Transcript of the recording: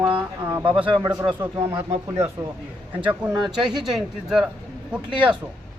बाबासाहेब आंबेडकर असो किंवा महात्मा फुले असो, ह्यांच्या कुणाच्याही जयंतीत जर कुठलीही असो.